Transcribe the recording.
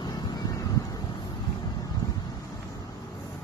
(no speech)